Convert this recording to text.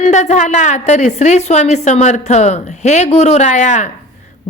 आनंद झाला तरी श्री स्वामी समर्थ. हे गुरुराया.